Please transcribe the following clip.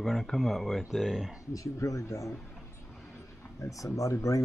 Going to come up with, do you? You really don't. Had somebody bring